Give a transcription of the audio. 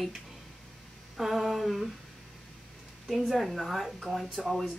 Things are not going to always